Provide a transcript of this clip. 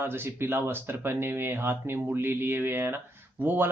जैसे पीला वस्त्र पहने हुए, हाथ में मुरली लिए हुए है ना, वो वाला।